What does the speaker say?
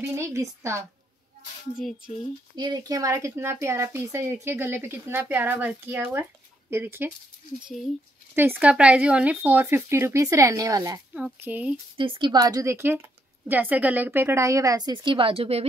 भी नहीं घिसता। जी जी। ये देखिए हमारा कितना प्यारा पीस है। ये देखिए गले पे कितना प्यारा वर्क किया हुआ है, ये देखिए। जी। तो इसका प्राइस ही ओनली 450 रुपीज रहने वाला है। ओके। तो इसकी बाजू देखिए, जैसे गले पे कढ़ाई है वैसे इसकी बाजू पे भी।